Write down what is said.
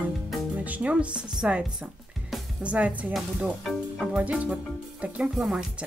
Начнем с зайца. Зайца я буду обводить вот таким фломастером.